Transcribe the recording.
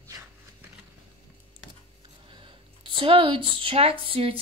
Toad's tracksuit.